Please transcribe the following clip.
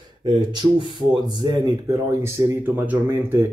Ciuffo Zenith però inserito maggiormente.